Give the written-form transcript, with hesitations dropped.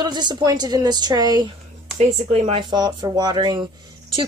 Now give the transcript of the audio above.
A little disappointed in this tray. Basically my fault for watering too